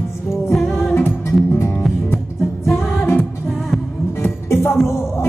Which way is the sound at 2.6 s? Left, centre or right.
Centre.